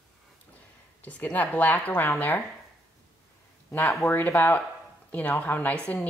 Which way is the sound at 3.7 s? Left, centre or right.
Left.